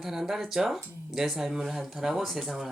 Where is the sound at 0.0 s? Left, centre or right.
Centre.